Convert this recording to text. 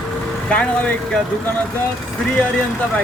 काय नाव आहे दुकानाचं? श्री अरिहंत.